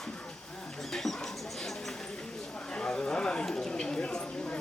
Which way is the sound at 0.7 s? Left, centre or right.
Centre.